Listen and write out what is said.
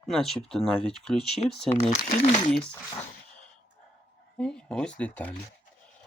Начебто навіть ключі, все необхідне є. І ось деталі.